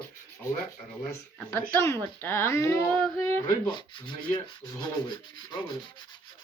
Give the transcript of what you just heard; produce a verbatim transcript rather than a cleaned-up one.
Але Р Л С А потом вот там ноги. Риба гниє з голови. Правильно?